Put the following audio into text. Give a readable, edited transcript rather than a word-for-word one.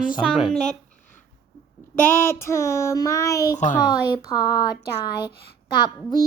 สำเร็จ แต่เธอไม่ค่อยพอใจกับวิ